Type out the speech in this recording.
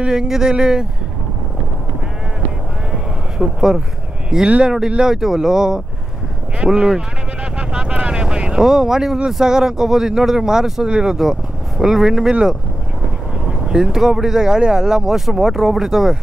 ಇಲ್ಲಿ ಹೆಂಗಿದೆ ಇಲ್ಲಿ, ಸೂಪರ್. ಇಲ್ಲೇ ನೋಡಿ, ಇಲ್ಲೇ ಹೋಯ್ತವಲ್ಲೋ ಫುಲ್. ಓ ವಾಣಿ ಸಾಗರ ಅನ್ಕೋಬೋದು. ಇದು ನೋಡಿದ್ರೆ ಮಹಾರಾಷ್ಟ್ರದಲ್ಲಿರೋದು full wind mill. ನಿಂತ್ಕೊಬಿಟ್ಟಿದೆ ಗಾಳಿ ಎಲ್ಲ, ಮೋಸ್ಟ್ ಮೋಟ್ರ್ ಹೋಗ್ಬಿಟ್ಟಿರ್ತವೆ.